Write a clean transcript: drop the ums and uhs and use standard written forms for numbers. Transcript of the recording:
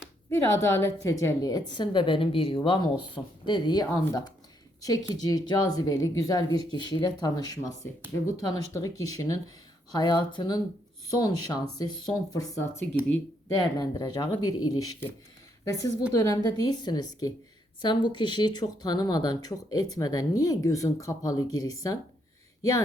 Bir adalet tecelli etsin ve benim bir yuvam olsun dediği anda çekici, cazibeli, güzel bir kişiyle tanışması ve bu tanıştığı kişinin hayatının son şansı, son fırsatı gibi değerlendireceği bir ilişki. Ve siz bu dönemde değilsiniz ki sen bu kişiyi çok tanımadan, çok etmeden niye gözün kapalı girirsen? Yani